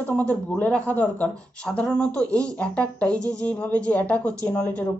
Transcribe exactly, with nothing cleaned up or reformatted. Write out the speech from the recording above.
তোমাদের বলে রাখা দরকার, সাধারণত এই অ্যাটাকটা, এই যে যেইভাবে যে অ্যাটাক হচ্ছে এনলেটের।